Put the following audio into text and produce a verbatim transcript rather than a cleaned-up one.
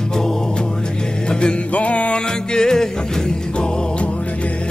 Born again. I've been born again. I've been born again.